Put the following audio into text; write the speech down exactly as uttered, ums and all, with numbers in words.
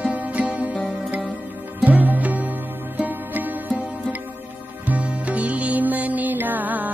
පිළිම නෙලා.